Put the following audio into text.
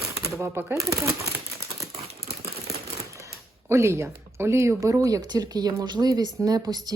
Два пакетики. Олія. Олію беру, як тільки є можливість, не постійно.